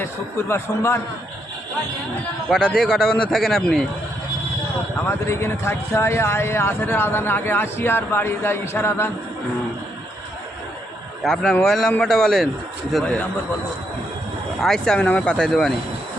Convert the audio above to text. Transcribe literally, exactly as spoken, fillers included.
শুক্রবার, সোমবার। কটা থেকে কটা পর্যন্ত থাকেন আপনি? আমাদের এখানে থাকতে হয় আ- আসরের আদান আগে আসি আর বাড়ি যাই ইশার আদান। হুম। আপনার মোবাইল নাম্বারটা বলেন। মোবাইল নম্বর বলবো? আচ্ছা, আমি নাম্বার পাতাই দেবানি।